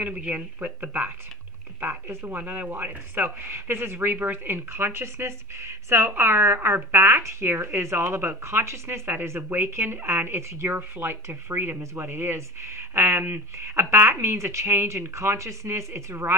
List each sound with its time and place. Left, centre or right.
0.0 s speech: right
9.0 s speech: right
11.8 s speech: right
12.1 s speech: right